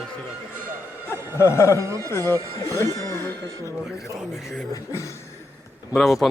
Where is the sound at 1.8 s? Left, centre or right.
Right.